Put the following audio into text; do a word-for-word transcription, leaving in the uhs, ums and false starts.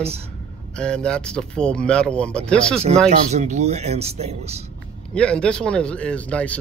And that's the full metal one. But this is Right, so it nice. comes in blue and stainless. Yeah, and this one is, is nice.